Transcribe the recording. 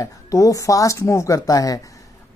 तो वो fast move करता है।